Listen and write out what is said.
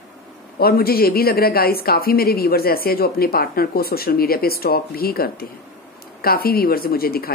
और मुझे ये भी लग रहा है गाइस, काफी मेरे व्यूअर्स ऐसे हैं जो अपने पार्टनर को सोशल मीडिया पे स्टॉक भी करते हैं। काफी व्यूअर्स मुझे दिखाई।